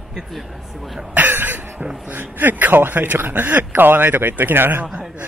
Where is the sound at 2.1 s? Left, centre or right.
Right.